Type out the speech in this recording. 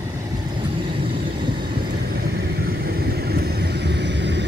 (no speech)